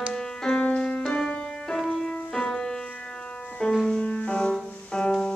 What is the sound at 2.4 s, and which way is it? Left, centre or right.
Music, centre.